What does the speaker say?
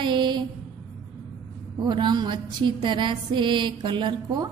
और हम अच्छी तरह से कलर को।